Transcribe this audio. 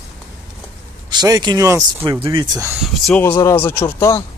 Ще який нюанс сплив, дивіться, в цього зараза чорта.